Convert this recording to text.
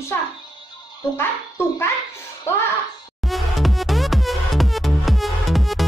Susah. Tuh kan, tuh kan. Wah.